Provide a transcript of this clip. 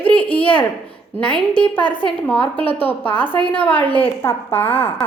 Every year 90% మార్కులతో pass అయిన వాళ్ళే తప్ప.